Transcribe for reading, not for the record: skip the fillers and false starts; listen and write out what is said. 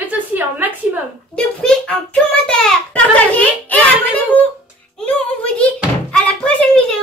Faites aussi un maximum de bruit en commentaire. Partagez et abonnez-vous. Nous, on vous dit à la prochaine vidéo.